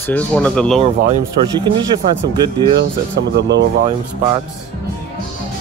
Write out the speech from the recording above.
This is one of the lower volume stores. You can usually find some good deals at some of the lower volume spots.